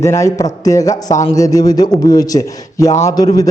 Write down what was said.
ഇതിനായി പ്രത്യേക സാങ്കേതികവിദ്യ ഉപയോഗിച്ച് യാതൊരുവിധ